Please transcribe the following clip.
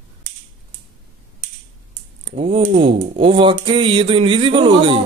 ओ वाकई ये तो इनविजिबल हो गई।